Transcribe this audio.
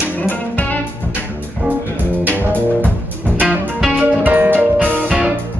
(no speech)